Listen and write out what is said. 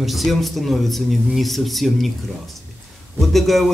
Всем становится не совсем не красный. Вот такая вот.